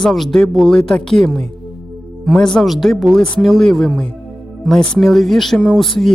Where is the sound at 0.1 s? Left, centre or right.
Centre.